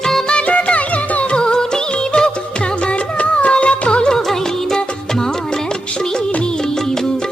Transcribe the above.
కమల నయనవు నీవు, కమలాల కొలువైన మా లక్ష్మి నీవు.